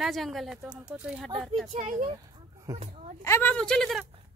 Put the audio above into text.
जंगल है तो हमको तो यहाँ डर टाइप का लग रहा है। ए बाबू चल इधर।